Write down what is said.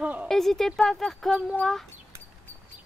N'hésitez pas à faire comme moi.